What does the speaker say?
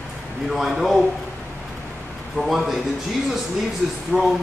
You know, I know, for one thing, that Jesus leaves his throne.